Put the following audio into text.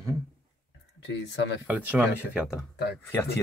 Czyli same Ale trzymamy się Fiata. Tak. Fiat.